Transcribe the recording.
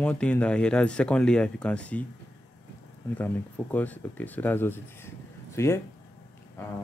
One thing that here, that's the second layer, if you can see. You can make focus. Okay, so that's what it is. So yeah.